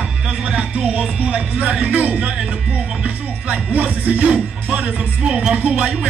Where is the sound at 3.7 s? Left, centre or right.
Right.